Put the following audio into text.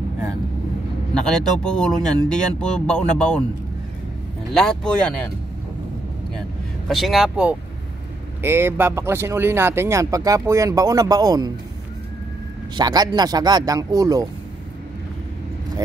Yan. Nakalitaw po ulo niyan. Hindi yan po baon na baon. Yan. Lahat po yan. Yan. Yan. Kasi nga po, eh, babaklasin uli natin yan. Pagka po yan baon na baon, sagad na sagad ang ulo.